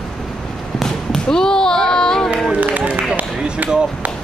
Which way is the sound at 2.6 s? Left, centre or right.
Right.